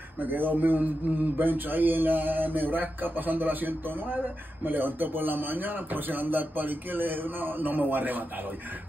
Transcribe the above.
Me quedé dormido un bench ahí en la Nebraska, pasando la 109. Me levanté por la mañana, pues a andar para la izquierda y dije: "No, no me voy a arrebatar hoy".